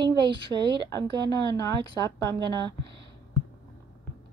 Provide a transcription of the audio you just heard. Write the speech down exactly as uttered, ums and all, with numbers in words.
They trade, I'm gonna not accept, but I'm gonna.